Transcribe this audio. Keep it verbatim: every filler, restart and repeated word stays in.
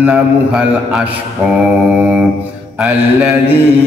Al ashqa alladhi.